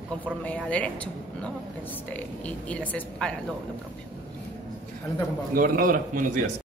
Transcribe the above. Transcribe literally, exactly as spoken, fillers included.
Conforme a derecho, ¿no? Este, y, y la C E S P hará lo, lo propio. Adelante, Juan Pablo. Gobernadora, buenos días.